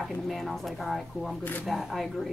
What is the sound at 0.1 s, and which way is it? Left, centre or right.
Speech, centre.